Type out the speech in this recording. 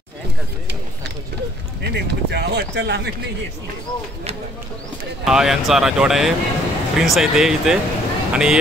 नहीं, वो जाओ, अच्छा लाना नहीं है इसलिए. हा यांचा राजवाडा आहे, प्रिन्स आहे ते इथे आणि.